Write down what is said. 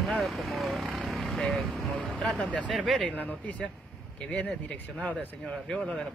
Nada como tratan de hacer ver en la noticia, que viene direccionado del señor Arriola, de la